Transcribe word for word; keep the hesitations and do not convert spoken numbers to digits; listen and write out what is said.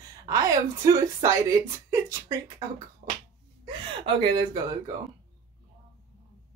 I am too excited to drink alcohol. Okay, let's go, let's go.